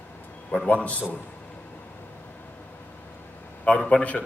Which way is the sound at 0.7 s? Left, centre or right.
Left.